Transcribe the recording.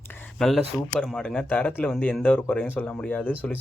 நல்ல சூப்பர் மாடுங்க. தரத்தில் வந்து எந்த ஒரு குறையும் சொல்ல முடியாது. சுழி.